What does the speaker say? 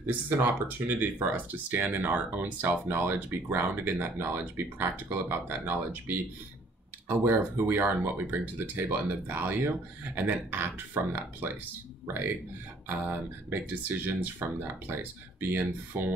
This is an opportunity for us to stand in our own self-knowledge, be grounded in that knowledge, be practical about that knowledge, be aware of who we are and what we bring to the table and the value, and then act from that place, right? Make decisions from that place, be informed.